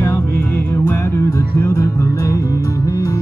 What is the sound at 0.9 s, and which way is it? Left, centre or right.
Music, left.